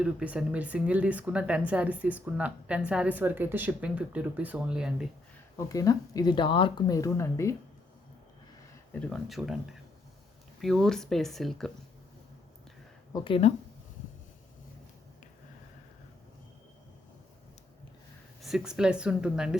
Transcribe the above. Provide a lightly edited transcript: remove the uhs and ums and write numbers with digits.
Rupees అండి. మీరు single తీసుకున్న, 10 శారీస్ తీసుకున్న, 10 శారీస్ వరకు అయితే shipping 50 rupees only అండి. ఓకేనా? ఇది డార్క్ మెరూన్ అండి. ఇదిగోండి చూడండి, pure space silk. ఓకేనా? 6+ ఉంటుందండి.